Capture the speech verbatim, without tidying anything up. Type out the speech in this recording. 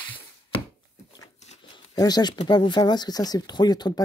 Euh, ça, je peux pas vous faire voir parce que ça, c'est trop, il y a trop de papier.